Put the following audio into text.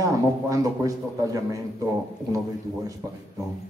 Quando questo Tagliamento, uno dei due, è sparito.